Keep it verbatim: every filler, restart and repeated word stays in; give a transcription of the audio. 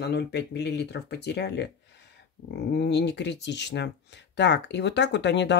На ноль пять миллилитров потеряли. Не, не критично. Так, и вот так вот они должны.